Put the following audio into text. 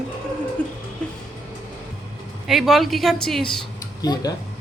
এই বল, কি খাচ্ছিস? কি এটা?